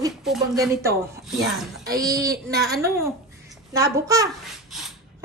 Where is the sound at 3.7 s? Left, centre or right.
Centre.